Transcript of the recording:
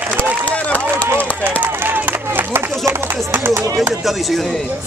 Muchos somos testigos de lo que ella está diciendo.